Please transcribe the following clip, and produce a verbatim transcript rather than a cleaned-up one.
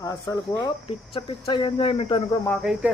అసలు పిచ్చ పిచ్చ ఎంజాయ్మెంట్ అనుకో మాకైతే.